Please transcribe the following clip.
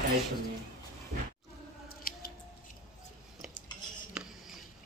అవుతుంది.